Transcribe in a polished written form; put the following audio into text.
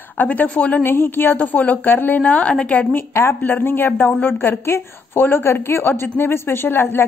अभी तक फॉलो नहीं किया तो फॉलो कर लेना। Unacademy app, learning app download करके फॉलो करके, और जितने भी स्पेशल।